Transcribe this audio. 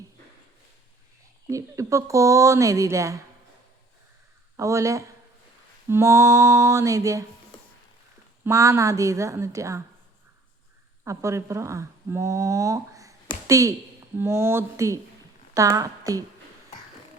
ഇപ്പോൾ കോന്ന് എഴുതിയില്ലേ, അതുപോലെ മോന്ന് എഴുതിയ മാന്നാദ്യം എഴുതുക. എന്നിട്ട് അപ്പുറം ഇപ്പുറം മോ തി മോത്തി ത തി.